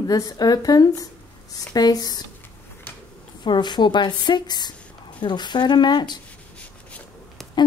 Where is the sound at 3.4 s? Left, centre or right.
Left.